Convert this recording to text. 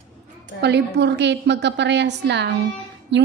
Porket magkaparehas lang. Yung